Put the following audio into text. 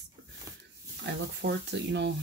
I look forward to, you know,